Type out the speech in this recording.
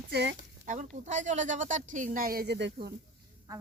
এখন কোথায় চলে যাব তার ঠিক নাই। এই যে দেখুন।